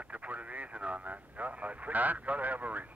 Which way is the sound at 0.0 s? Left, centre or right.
Right.